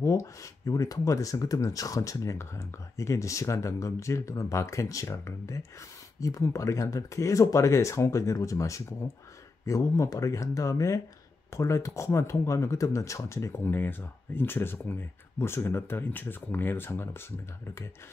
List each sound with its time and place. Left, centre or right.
0.0 s speech: left
13.6 s speech: left